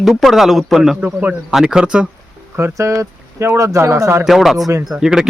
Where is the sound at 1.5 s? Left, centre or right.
Centre.